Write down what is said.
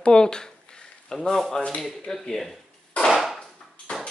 Bolt. And now I need again.